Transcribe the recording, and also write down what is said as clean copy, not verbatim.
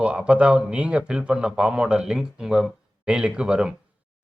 அப்போ தான் நீங்கள் ஃபில் பண்ண ஃபார்மோட லிங்க் உங்கள் மெயிலுக்கு வரும்.